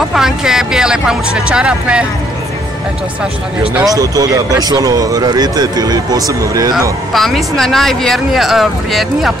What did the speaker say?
Opanke, bijele pamučne čarape, eto svašta nešto. Je nešto od toga baš ono raritet ili posebno vrijedno? Pa mislim da je najvrijednija.